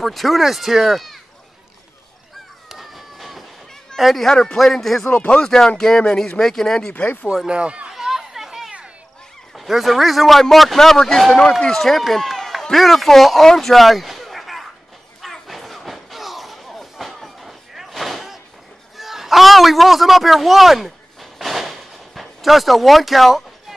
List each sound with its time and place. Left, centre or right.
0.0 s a man's voice: centre
2.7 s a sound: centre
3.9 s speech: centre
4.3 s a man's voice: centre
5.1 s speech: left
5.4 s speech: centre
7.4 s speech: right
7.9 s chatter: centre
9.6 s a man's voice: centre
13.6 s a sound: centre